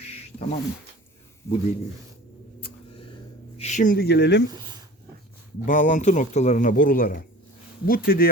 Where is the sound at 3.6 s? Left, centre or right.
Left.